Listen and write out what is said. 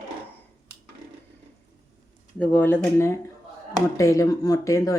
ഇതുപോലെ തന്നെ മുട്ടയും.